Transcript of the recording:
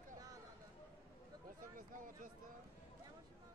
Да. После влезнала джеста. Нямаше.